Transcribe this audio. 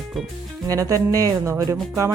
ഇങ്ങനെ തന്നെയായിരുന്നു. ഒരു 3/4.